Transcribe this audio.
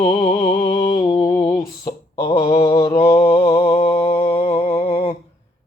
사랑.